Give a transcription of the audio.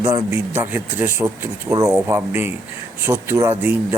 বিদ্যাক্ষেত্রে শত্রুর কোনো অভাব নেই। শত্রুরা দিন।